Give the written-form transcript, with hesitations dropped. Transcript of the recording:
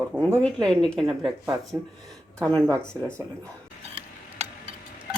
உங்கள் வீட்டில் இன்றைக்கி என்ன பிரேக்ஃபாஸ்ட்னு கமெண்ட் பாக்ஸில் சொல்லுங்கள்.